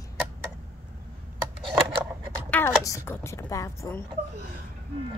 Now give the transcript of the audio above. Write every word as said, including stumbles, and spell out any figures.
I'll just go to the bathroom.